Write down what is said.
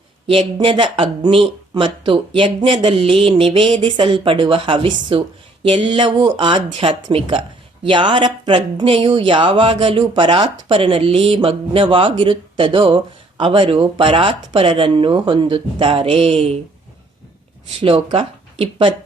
ಯಜ್ಞದ ಅಗ್ನಿ ಮತ್ತು ಯಜ್ಞದಲ್ಲಿ ನಿವೇದಿಸಲ್ಪಡುವ ಹವಿಸ್ಸು ಎಲ್ಲವೂ ಆಧ್ಯಾತ್ಮಿಕ. ಯಾರ ಪ್ರಜ್ಞೆಯು ಯಾವಾಗಲೂ ಪರಾತ್ಪರನಲ್ಲಿ ಮಗ್ನವಾಗಿರುತ್ತದೋ ಅವರು ಪರಾತ್ಪರರನ್ನು ಹೊಂದುತ್ತಾರೆ. ಶ್ಲೋಕ.